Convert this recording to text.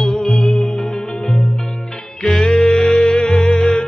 Que